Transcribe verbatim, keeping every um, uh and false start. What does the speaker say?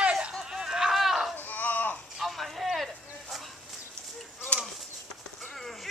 Ah! Oh, my head!